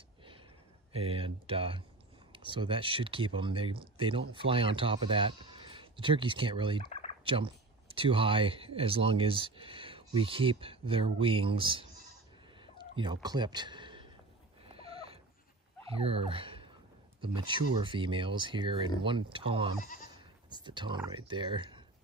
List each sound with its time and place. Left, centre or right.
0.9 s speech: centre
6.9 s a sound: left
7.2 s speech: centre
12.6 s turkey: centre
14.7 s a sound: centre
16.0 s speech: centre
19.8 s goat: left
20.6 s speech: centre